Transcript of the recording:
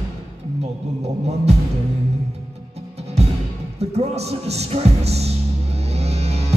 Mowed the lawn Monday. The grass a disgrace.